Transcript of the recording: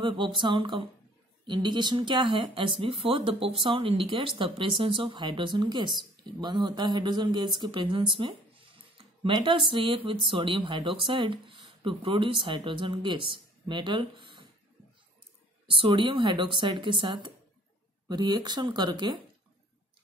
पे pop sound का indication क्या है? As before, the pop sound indicates the presence of hydrogen gas. बंद होता है हाइड्रोजन गैस के प्रेजेंस में। Metals react with sodium hydroxide to produce hydrogen gas. Metal sodium hydroxide के साथ रिएक्शन करके।